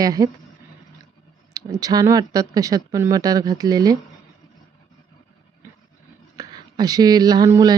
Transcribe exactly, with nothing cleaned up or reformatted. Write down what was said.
आहेत. छान वाटतात कशात पण मटार घातलेले. असे लहान मुलां.